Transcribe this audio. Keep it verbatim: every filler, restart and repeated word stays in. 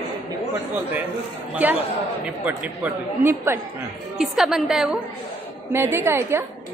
निप्पट बोलते हैं। क्या? निप्पट निप्पट। निप्पट। हाँ। किसका बनता है वो? मैदे का है क्या?